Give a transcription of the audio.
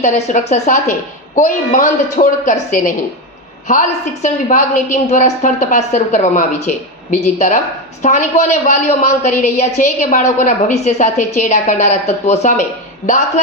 અને સુરક્ષા સાથે કોઈ બાંધછોડ કરશે નહીં. હાલ શિક્ષણ વિભાગની ટીમ દ્વારા સ્થળ તપાસ શરૂ કરવામાં આવી છે. બીજી તરફ સ્થાનિકો અને વાલીઓ માંગ કરી રહ્યા છે કે બાળકોના ભવિષ્ય સાથે ચેડા કરનારા તત્વો સામે દાખલા.